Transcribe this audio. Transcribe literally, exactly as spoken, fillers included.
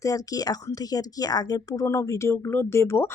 আর কি এখন থেকে আর কি আগের পুরোনো ভিডিওগুলো দেব।